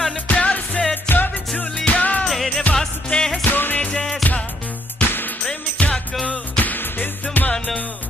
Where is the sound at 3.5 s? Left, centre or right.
Left.